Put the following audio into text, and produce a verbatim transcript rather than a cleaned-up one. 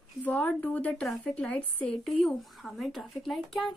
What do the traffic light say to you? हमें traffic light क्या